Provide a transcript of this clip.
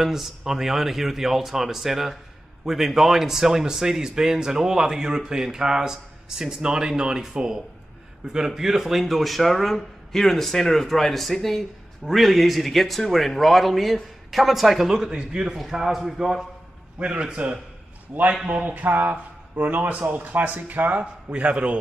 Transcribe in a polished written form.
I'm the owner here at the Oldtimer Centre. We've been buying and selling Mercedes-Benz and all other European cars since 1994. We've got a beautiful indoor showroom here in the centre of Greater Sydney. Really easy to get to. We're in Rydalmere. Come and take a look at these beautiful cars we've got. Whether it's a late model car or a nice old classic car, we have it all.